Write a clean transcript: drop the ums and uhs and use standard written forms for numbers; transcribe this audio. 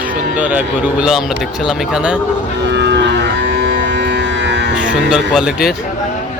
সুন্দর গরুগুলো আমরা দেখছিলাম এখানে, সুন্দর কোয়ালিটির।